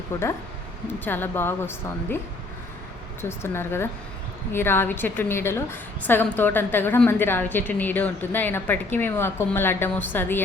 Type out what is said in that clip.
కూడా చాలా బాగా వస్తుంది. చూస్తున్నారు కదా, ఈ రావి చెట్టు నీడలో సగం తోట అంతా కూడా మంది రావి చెట్టు నీడ ఉంటుంది. అయినప్పటికీ మేము ఆ కొమ్మలు అడ్డం వస్తుంది.